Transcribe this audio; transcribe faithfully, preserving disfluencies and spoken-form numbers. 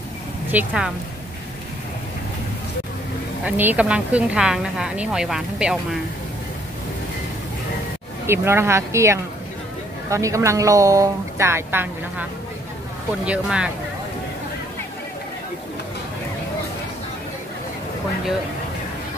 Take time. อันนี้กำลังครึ่งทางนะคะ อันนี้หอยหวานเพิ่งไปเอามา อิ่มแล้วนะคะ เกลี้ยง ตอนนี้กำลังรอจ่ายตังค์อยู่นะคะ คนเยอะมาก คนเยอะ